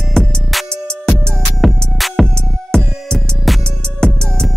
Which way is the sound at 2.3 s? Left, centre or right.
Centre.